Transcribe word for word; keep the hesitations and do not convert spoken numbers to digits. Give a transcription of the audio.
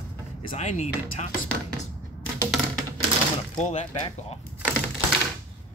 Is I needed top springs. So I'm gonna pull that back off.